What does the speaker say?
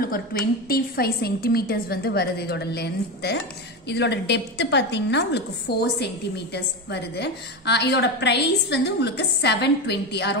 உங்களுக்கு ஒரு 25 சென்டிமீட்டர்ஸ் வந்து வருது இதோட லென்த்து. இதோட டெப்த் பார்த்தீங்கன்னா உங்களுக்கு 4 சென்டிமீட்டர்ஸ் வருது. இதோட ப்ரைஸ் வந்து உங்களுக்கு 720.